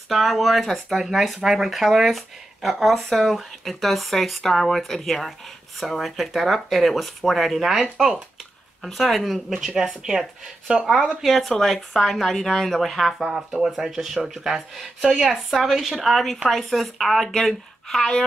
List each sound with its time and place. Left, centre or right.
0.1 s speech: centre
9.6 s speech: centre
10.7 s speech: right
11.2 s a woman's voice: centre